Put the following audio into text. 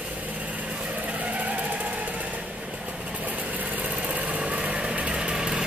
(no speech)